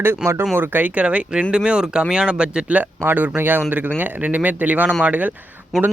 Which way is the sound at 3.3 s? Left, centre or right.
Right.